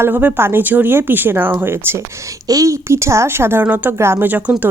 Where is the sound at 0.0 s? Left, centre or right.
Right.